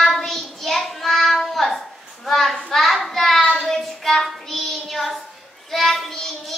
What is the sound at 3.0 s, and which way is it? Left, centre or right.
Child singing, centre.